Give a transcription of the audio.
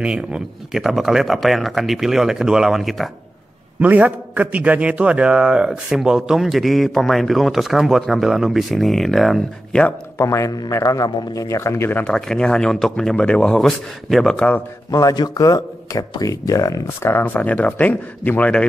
Ini kita bakal lihat apa yang akan dipilih oleh kedua lawan kita. Melihat ketiganya itu ada simbol Tum, jadi pemain biru memutuskan buat ngambil Anubis ini. Dan ya, pemain merah nggak mau menyia-nyiakan giliran terakhirnya hanya untuk menyembah Dewa Horus. Dia bakal melaju ke Khepri. Dan sekarang saatnya drafting, dimulai dari